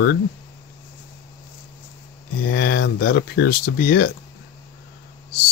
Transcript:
And that appears to be it.